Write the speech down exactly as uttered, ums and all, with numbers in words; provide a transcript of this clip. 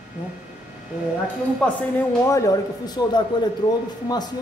Né? É, aqui eu não passei nenhum óleo, a hora que eu fui soldar com o eletrodo, fumaciou.